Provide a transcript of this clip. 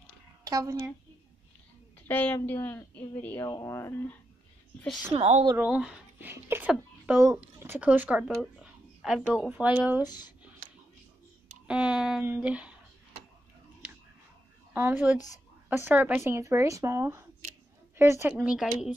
Calvin here. Today I'm doing a video on this small little, it's a boat, it's a Coast Guard boat I've built with Legos. And so I'll start by saying it's very small. Here's a technique I use.